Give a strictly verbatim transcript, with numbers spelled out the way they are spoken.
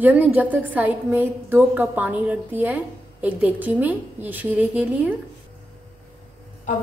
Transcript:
ये हमने जब तक साइड में दो कप पानी रख दिया है एक देगची में, ये शीरे के लिए। अब।